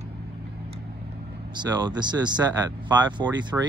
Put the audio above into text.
So this is set at 5:43.